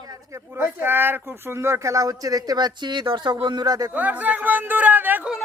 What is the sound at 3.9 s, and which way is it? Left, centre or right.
Speech, centre.